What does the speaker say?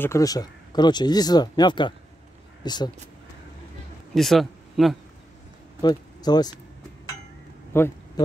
Крыша. Короче, иди сюда, мявка. Иди сюда. Иди сюда. На. Давай, залазь. Давай.